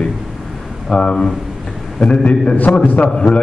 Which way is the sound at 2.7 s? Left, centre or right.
Left.